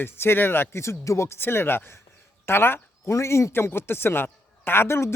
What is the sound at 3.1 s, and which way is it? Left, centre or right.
A man's voice, left.